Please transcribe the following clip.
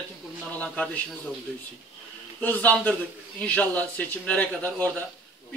Kurulu'ndan olan kardeşimiz de burada Hüseyin. Hızlandırdık. İnşallah seçimlere kadar orada.